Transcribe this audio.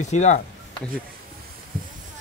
Felicidad.